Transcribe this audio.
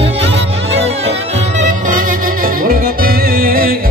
Μωρέ.